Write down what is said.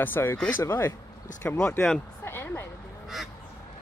So aggressive, eh? Just come right down. So animated.